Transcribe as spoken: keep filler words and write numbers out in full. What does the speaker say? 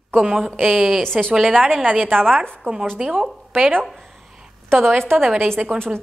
Como eh, se suele dar en la dieta BARF, como os digo, pero todo esto deberéis de consultar.